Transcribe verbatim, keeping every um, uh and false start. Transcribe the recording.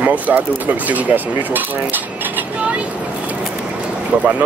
Most I do is look and see we got some mutual friends. But by no